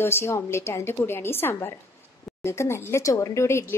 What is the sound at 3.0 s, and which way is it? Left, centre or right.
Speech, left.